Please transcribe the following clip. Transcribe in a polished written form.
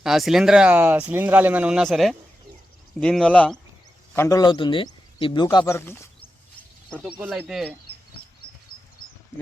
శిలీంధ్రాలు ఏమైనా ఉన్నా సరే దీనివల్ల కంట్రోల్ అవుతుంది. ఈ బ్లూ కాపర్ ప్రతి ఒక్కళ్ళు అయితే.